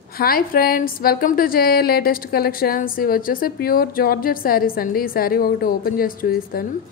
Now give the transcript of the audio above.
Hi friends, welcome to J latest collections. ఇవి వచ్చేసి pure georgette saris అండి. ఈ శారీ ఒకటి ఓపెన్ చేసి చూపిస్తాను.